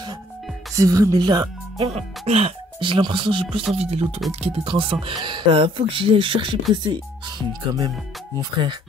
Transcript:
C'est vrai, mais là, j'ai l'impression que j'ai plus envie d'aller aux toilettes que d'être enceinte. Faut que j'y aille chercher pressé. Quand même, mon frère.